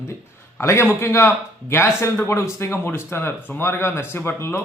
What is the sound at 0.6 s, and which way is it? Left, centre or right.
Speech, left.